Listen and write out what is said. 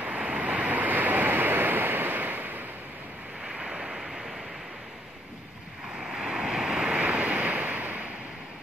(no speech)